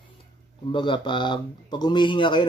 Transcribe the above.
Kumbaga, pag humihinga kayo,